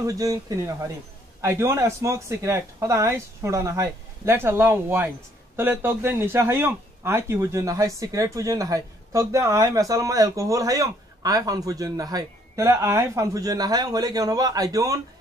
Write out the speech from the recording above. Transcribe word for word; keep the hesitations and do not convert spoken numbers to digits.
হুজুন কিনি না হারি। I don't smoke cigarette, হদা I soda না high, let alone wine. তাহলে তক দে নিশা হাইয়ম, আই কি হুজুন না হাই, সিগারেট হুজুন না হাই। তক দে আই মেসাল মা অ্যালকোহল হাইয়ম, I fun ফুজন না হাই। তাহলে I fun ফুজন না হাইয়ম হলে কেমন হবো? I don't.